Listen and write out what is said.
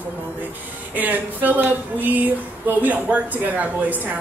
Moment. And Philip, we don't work together at Boystown.